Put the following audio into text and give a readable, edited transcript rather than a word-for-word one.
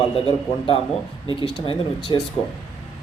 వాళ్ళ దగ్గర కొంటాము, నీకు ఇష్టమైంది నువ్వు చేసుకో.